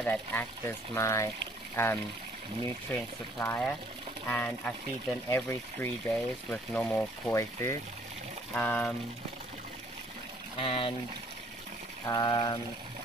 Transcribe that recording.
That act as my nutrient supplier, and I feed them every 3 days with normal koi food. And